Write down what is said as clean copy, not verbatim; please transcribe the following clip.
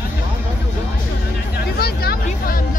Wir wollen damit fahren.